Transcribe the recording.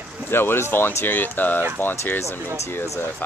Yeah, what does volunteerism mean to you as a